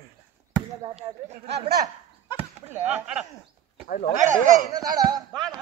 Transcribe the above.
ಬಿಡ.